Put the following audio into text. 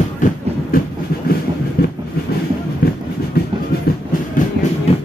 Нет, нет.